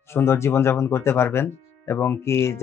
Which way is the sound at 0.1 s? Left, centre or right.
Left.